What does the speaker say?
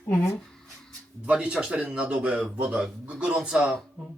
24 na dobę woda gorąca.